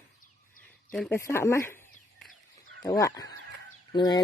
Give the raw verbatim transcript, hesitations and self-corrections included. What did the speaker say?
เดินไปสระไหม แต่ว่า เหนื่อย